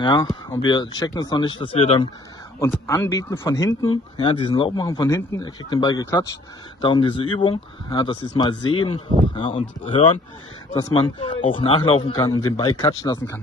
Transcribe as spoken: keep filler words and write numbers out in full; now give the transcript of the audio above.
Ja, und wir checken es noch nicht, dass wir dann uns anbieten von hinten, ja, diesen Lauf machen von hinten, er kriegt den Ball geklatscht, darum diese Übung, ja, dass sie es mal sehen, ja, und hören, dass man auch nachlaufen kann und den Ball klatschen lassen kann.